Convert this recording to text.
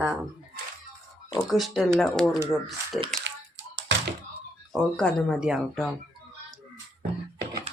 ഓൾക്ക് ഇഷ്ടമല്ല Oreo biscuit, ഓൾക്കത് മതിയാവും കേട്ടോ.